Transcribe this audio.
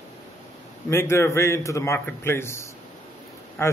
make their way into the marketplace. As